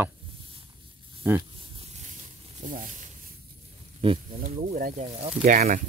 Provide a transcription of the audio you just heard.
Ừ. Đúng rồi. Ừ. Rồi nó lú ra đây cho ốp. Da nè.